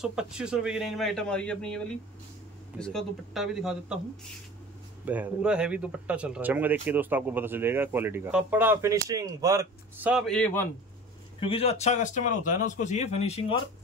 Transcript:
125 रुपए की रेंज में आइटम आ रही है अपनी ये वाली। इसका दुपट्टा भी दिखा देता हूँ, पूरा हैवी दुपट्टा चल रहा है। चमक देख के दोस्तों आपको पता चलेगा क्वालिटी का। कपड़ा, फिनिशिंग, वर्क सब A1, क्योंकि जो अच्छा कस्टमर होता है ना उसको चाहिए फिनिशिंग और।